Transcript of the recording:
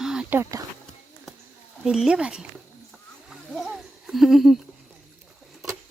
ആ, കേട്ടോ കേട്ടോ, വലിയ പരല്.